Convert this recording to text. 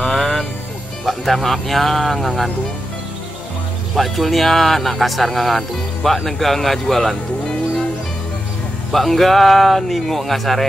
Bak minta maaf nian ngan antum. Bak cul nian nak kasar ngan antum. Bak negah nga jual antum. Bak enggan ningok nga sare.